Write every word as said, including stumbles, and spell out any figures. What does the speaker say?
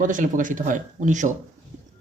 কত সালে প্রকাশিত হয়? উনিশশো।